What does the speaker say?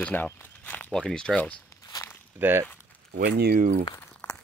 Just now, walking these trails, that when you